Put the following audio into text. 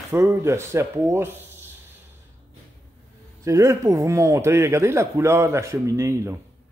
Feu de 7 pouces. C'est juste pour vous montrer. Regardez la couleur de la cheminée, là.